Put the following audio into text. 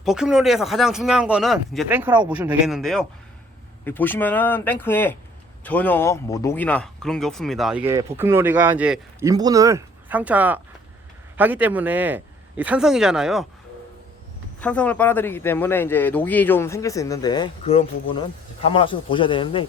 버큐뮤리에서 가장 중요한 거는 이제 탱크라고 보시면 되겠는데요. 보시면은 탱크에 전혀 뭐 녹이나 그런 게 없습니다. 이게 버큐뮤리가 이제 인분을 상차하기 때문에 이 산성이잖아요. 산성을 빨아들이기 때문에 이제 녹이 좀 생길 수 있는데 그런 부분은 감안하셔서 보셔야 되는데.